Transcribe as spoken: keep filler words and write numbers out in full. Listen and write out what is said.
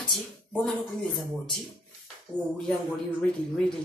Kati bwomala okunyweza bwoti, wowulira ngaoli ready ready.